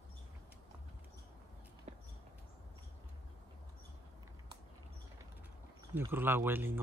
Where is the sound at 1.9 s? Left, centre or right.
Right.